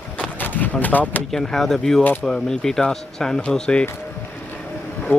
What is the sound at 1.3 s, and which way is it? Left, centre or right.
Speech, centre.